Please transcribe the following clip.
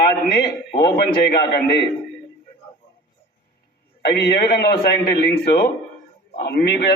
వాటిని ఓపెన్ చేయకాకండి. అవి ఏ విధంగా వస్తాయంటే లింక్స్ మీకు.